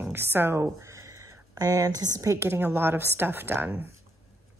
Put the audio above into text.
So I anticipate getting a lot of stuff done.